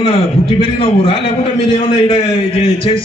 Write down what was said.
పుట్టి పెరిగిన ఊరా, లేకుంటే మీరు ఏమన్నా ఈడ చేసి?